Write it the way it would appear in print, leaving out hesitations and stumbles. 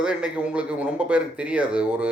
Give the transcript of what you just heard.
இன்றைக்கி உங்களுக்கு ரொம்ப பேருக்கு தெரியாது. ஒரு